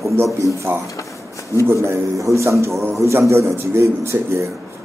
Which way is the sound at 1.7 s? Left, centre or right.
Right.